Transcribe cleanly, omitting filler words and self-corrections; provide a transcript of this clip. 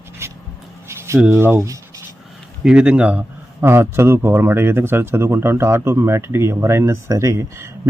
Love. ఈ విధంగా చదువుకోవాలన్నమాట. ఈ విధంగా చదువుకుంటా ఉంటే ఆటోమేటిక్గా ఎవరైనా సరే.